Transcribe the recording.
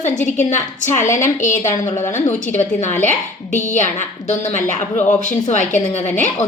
സഞ്ചരിക്കുന്ന ചലനം ഏതാണെന്നുള്ളതാണ്. 124 ഡി ആണ്, ഇതൊന്നുമല്ല. അപ്പോൾ ഓപ്ഷൻസ് വായിക്കാൻ നിങ്ങൾ തന്നെ.